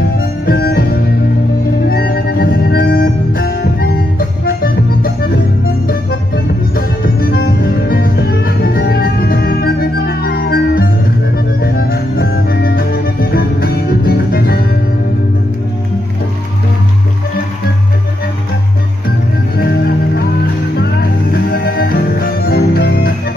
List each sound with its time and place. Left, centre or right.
0.5 s music: left
1.9 s music: left
7.2 s music: left
20.8 s music: left